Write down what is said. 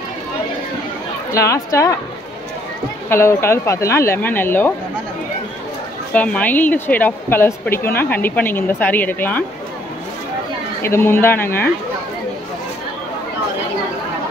லாஸ்ட்டாக கலர் ஒரு கலர் பார்த்துலாம், லெமன் எல்லோ. இப்போ mild shade of colours பிடிக்கும்னா கண்டிப்பாக நீங்கள் இந்த சாரீ எடுக்கலாம். இது முந்தானங்க.